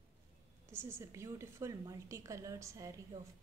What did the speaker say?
This is a beautiful multicolored saree of